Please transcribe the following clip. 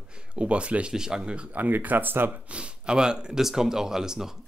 oberflächlich angekratzt habe. Aber das kommt auch alles noch.